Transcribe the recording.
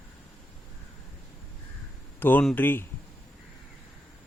தோன்றி.